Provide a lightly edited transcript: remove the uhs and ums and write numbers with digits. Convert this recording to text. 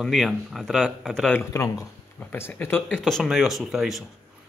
Escondían atrás de los troncos los peces. Estos son medio asustadizos.